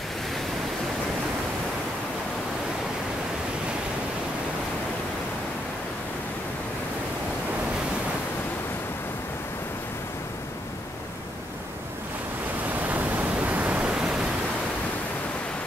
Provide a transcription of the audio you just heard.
(no speech)